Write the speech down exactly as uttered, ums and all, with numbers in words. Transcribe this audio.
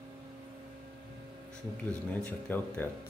Simplesmente até o teto.